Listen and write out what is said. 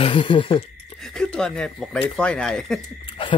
คือตอนเนี้ยบอกได้ซอยไหน